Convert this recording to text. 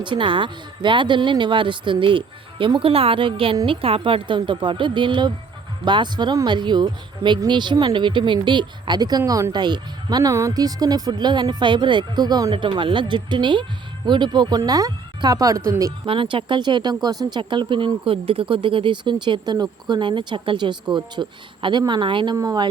వ్యాధుల్ని నివారిస్తుంది. ఎముకల ఆరోగ్యాన్ని కాపాడటంతో పాటు దీనిలో భాస్వరం మరియు magnesium and vitamin D అధికంగా ఉంటాయి. మనం తీసుకునే ఫుడ్లో కానీ ఫైబర్ ఎక్కువగా ఉండటం వలన జుట్టుని ఊడిపోకుండా కాపాడుతుంది. మనం చెక్కలు చేయటం కోసం చెక్కల పిండిని కొద్దిగా కొద్దిగా తీసుకుని చేత్తో నొక్కునైనా చెక్కలు చేసుకోవచ్చు. అదే మా నాయనమ్మ వాళ్ళు.